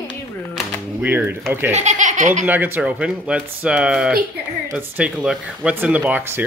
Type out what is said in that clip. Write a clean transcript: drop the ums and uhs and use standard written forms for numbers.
Weird. Okay, Golden Nuggets are open. Let's take a look. What's in the box here?